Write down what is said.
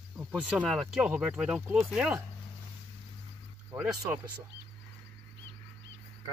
Vou posicionar ela aqui, ó. O Roberto vai dar um close nela. Olha só, pessoal.